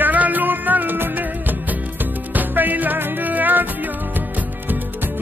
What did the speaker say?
Jaralu man lu ne bay lang avion.